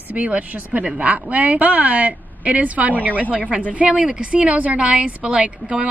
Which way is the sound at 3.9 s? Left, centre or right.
Centre.